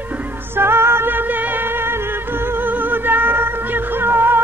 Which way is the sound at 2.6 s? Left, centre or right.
Right.